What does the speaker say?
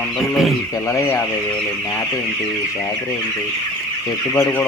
ఈ పిల్లలే 50,000. మేత ఏంటి, చాకరీ ఏంటి, పెట్టుబడి కూడా.